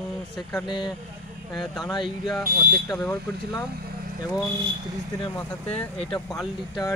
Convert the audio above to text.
সেখানে দানা ইউরিয়া অর্ধেকটা ব্যবহার করেছিলাম এবং 30 দিনের মাথাতে এটা পার লিটার।